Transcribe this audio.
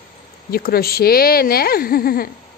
De crochê, né?